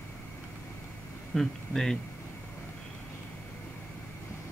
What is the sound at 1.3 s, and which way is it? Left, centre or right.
Speech, centre.